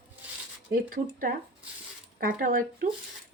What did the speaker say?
এই থুরটা কাটাও একটু।